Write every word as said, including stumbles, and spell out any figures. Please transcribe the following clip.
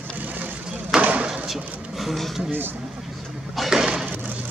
Faut tous les.